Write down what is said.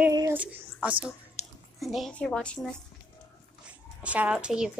Also, Sunday, if you're watching this, a shout out to you.